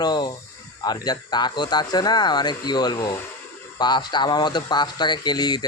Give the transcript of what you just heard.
আর যা তাকত আছে না, মানে কি বলবো, পাঁচটা আমার মতো 5টাকে কেলিয়ে দিতে।